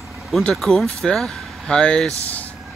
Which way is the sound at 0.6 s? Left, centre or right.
Centre.